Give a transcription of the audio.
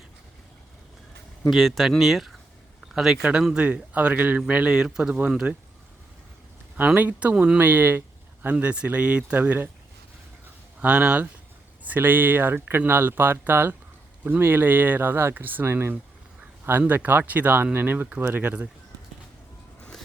இங்கே தண்ணீர், அதை கடந்து அவர்கள் மேலே இருப்பது போன்று அனைத்தும் உண்மையே அந்த சிலையை தவிர. ஆனால் சிலையை அருட்கண்ணால் பார்த்தால் உண்மையிலேயே ராதாகிருஷ்ணனின் அந்த காட்சிதான் நினைவுக்கு வருகிறது.